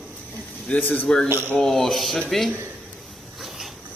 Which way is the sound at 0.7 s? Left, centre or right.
Left.